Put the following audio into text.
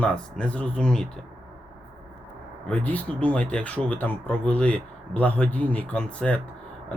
Нас не зрозуміти. Ви дійсно думаєте, якщо ви там провели благодійний концерт?